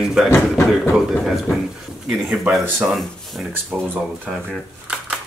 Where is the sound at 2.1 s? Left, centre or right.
Centre.